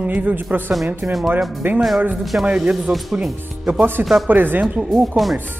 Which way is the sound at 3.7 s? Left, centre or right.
Right.